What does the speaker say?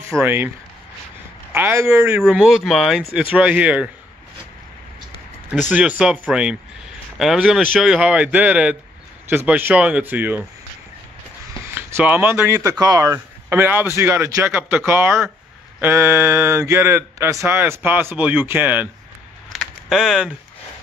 Frame. I've already removed mine. It's right here. This is your subframe. And I'm just going to show you how I did it just by showing it to you. So I'm underneath the car. I mean, obviously you got to jack up the car and get it as high as possible you can. And